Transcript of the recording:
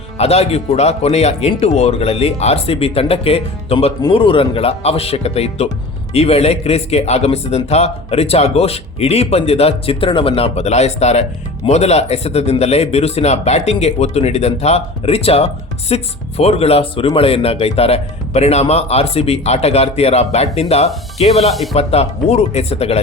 ಆದಾಗ್ಯೂ ಕೂಡ ಕೊನೆಯ 8 ಓವರ್ಗಳಲ್ಲಿ ಆರ್ಸಿಬಿ ತಂಡಕ್ಕೆ 93 ರನ್ಗಳ ಅವಶ್ಯಕತೆ ಇತ್ತು. ಈ ವೇಳೆ ಕ್ರೀಸ್ಗೆ ಆಗಮಿಸಿದಂಥ ರಿಚಾ ಘೋಷ್ ಇಡೀ ಪಂದ್ಯದ ಚಿತ್ರಣವನ್ನ ಬದಲಾಯಿಸ್ತಾರೆ. ಮೊದಲ ಎಸೆತದಿಂದಲೇ ಬಿರುಸಿನ ಬ್ಯಾಟಿಂಗ್ಗೆ ಒತ್ತು ನೀಡಿದಂಥ ರಿಚಾ ಸಿಕ್ಸ್ ಫೋರ್ಗಳ ಸುರಿಮಳೆಯನ್ನ ಗೈತಾರೆ. ಪರಿಣಾಮ ಆರ್ಸಿಬಿ ಆಟಗಾರ್ತಿಯರ ಬ್ಯಾಟ್ನಿಂದ ಕೇವಲ 23 ಎಸೆತಗಳಲ್ಲಿ.